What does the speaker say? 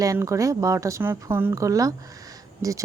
Plan করে 12টার সময় phone করলো যে।